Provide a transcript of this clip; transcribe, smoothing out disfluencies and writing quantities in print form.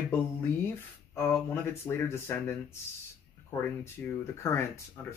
I believe one of its later descendants, according to the current